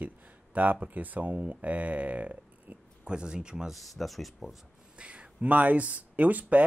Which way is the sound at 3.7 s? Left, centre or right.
Centre.